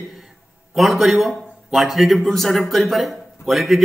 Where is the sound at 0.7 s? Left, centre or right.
Centre.